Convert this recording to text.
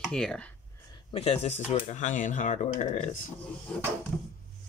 Here, because this is where the hanging hardware is.